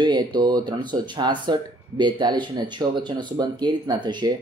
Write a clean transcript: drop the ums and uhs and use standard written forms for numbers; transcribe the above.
જોઈએ તો 366, 42 અને 6 વચ્ચેનો સંબંધ કઈ રીતના થશે?